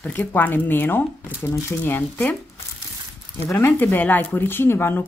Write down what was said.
Perché qua nemmeno, perché non c'è niente. È veramente bella, i cuoricini vanno.